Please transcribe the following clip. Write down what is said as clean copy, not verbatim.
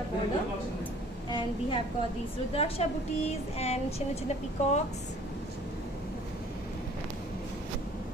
Border. And we have got these Rudraksha booties and chinna chinna peacocks.